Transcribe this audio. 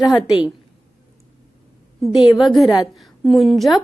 राहते. देवघरात मुंजा.